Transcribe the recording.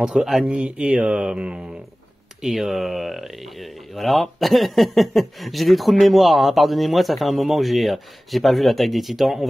Entre Annie et voilà. J'ai des trous de mémoire, hein, pardonnez-moi, ça fait un moment que j'ai pas vu l'attaque des Titans. On